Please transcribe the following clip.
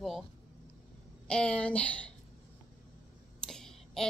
And.